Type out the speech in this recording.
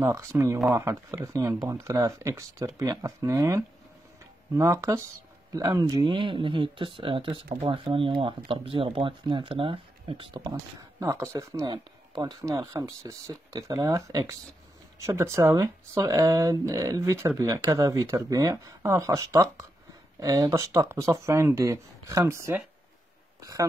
ناقص 131.3 X تربيع 2 ناقص ال mg اللي هي 9.81 ضرب 0.23 X طبعا ناقص 2.2563 X. شو بدها تساوي؟ ال V تربيع كذا V تربيع. أنا راح أشتق، بشتق بصفي عندي 5.